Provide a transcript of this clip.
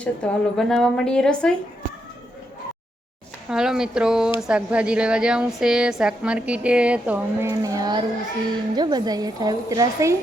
તો હાલો બનાવવા મળીએ રસોઈ. હાલો મિત્રો, શાકભાજી લેવા જવું છે શાક માર્કેટે. તો અમે ને આરુષી જો બધા હેઠા ઉતરાશે.